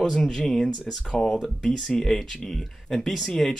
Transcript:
Chosen genes is called BCHE, and BCHE